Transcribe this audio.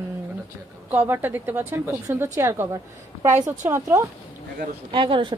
কভারটা দেখতে পাচ্ছেন, খুব সুন্দর chair cover. Price হচ্ছে মাত্র 1100।